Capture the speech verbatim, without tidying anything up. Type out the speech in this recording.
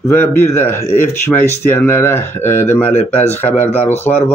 Və bir də ev tikmək istəyənlərə e, deməli bəzi xəbərdarlıqlar var.